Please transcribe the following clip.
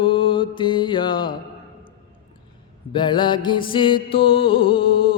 ಜ್ಯೋತಿಯ ಬೆಳಗಿಸಿತು.